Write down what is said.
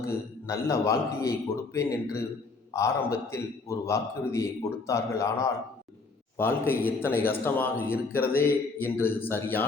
நல்ல வாழ்க்கையை கொடுப்பேன் என்று ஆரம்பத்தில் ஒரு வாக்குறுதியை கொடுத்தார்கள். ஆனால் வாழ்க்கை எத்தனை கஷ்டமாக இருக்கிறதே என்று சரியான.